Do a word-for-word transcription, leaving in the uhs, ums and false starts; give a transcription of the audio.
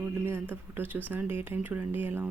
Road మీద అంతా photos చూస్తున్నాను. డే టైం చూడండి ఎలా.